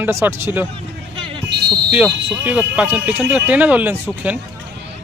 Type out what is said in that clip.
Shot ছিল। সুপ্রিয় পেছন থেকে টেনে ধরলেন সুখেন।